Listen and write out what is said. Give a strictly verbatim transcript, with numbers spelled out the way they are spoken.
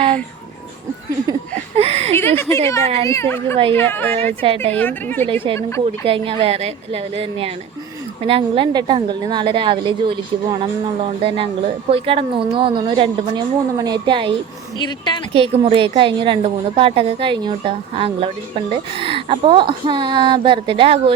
ഇവിടെ ഡാൻസ് എനിക്ക് വയ്യ. ചേട്ടായും സുലേഷേട്ടനും കൂടിക്കഴിഞ്ഞാൽ വേറെ ലെവൽ തന്നെയാണ്. പിന്നെ അങ്കിളുണ്ട് കേട്ടോ. അങ്കിളിന് നാളെ രാവിലെ ജോലിക്ക് പോകണം എന്നുള്ളതുകൊണ്ട് തന്നെ അങ്കിള് പോയി കിടന്നു എന്ന് തോന്നുന്നു. രണ്ട് മണിയോ മൂന്ന് മണിയായിട്ടായി. ഇരുട്ടാണ്. കേക്ക് മുറിയൊക്കെ കഴിഞ്ഞു, രണ്ട് മൂന്ന് പാട്ടൊക്കെ കഴിഞ്ഞു കേട്ടോ. അങ്കിൾ അവിടെ ഇരിപ്പുണ്ട്. അപ്പോൾ ബർത്ത്ഡേ ആഘോഷം.